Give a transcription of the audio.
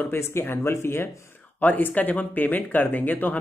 रुपये इसकी एनुअल फी है। और इसका जब हम पेमेंट कर देंगे तो हम।